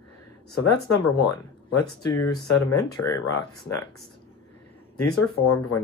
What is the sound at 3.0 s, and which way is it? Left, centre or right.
Speech, left.